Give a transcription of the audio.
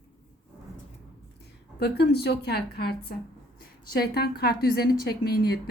Bakın Joker kartı. Şeytan kartı üzerine çekmeyi niyetlenmiş.